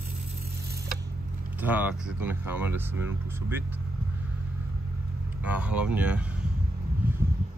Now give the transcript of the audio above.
Tak, si to necháme 10 minut působit. A hlavně.